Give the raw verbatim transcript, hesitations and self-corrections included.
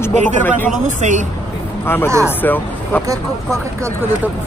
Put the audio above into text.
De bom pra comer aqui? Falou, não sei. Ai, meu Deus do céu. Qualquer, qualquer canto quando eu tô com